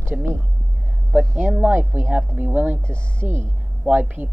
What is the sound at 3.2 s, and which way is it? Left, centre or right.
Speech, centre.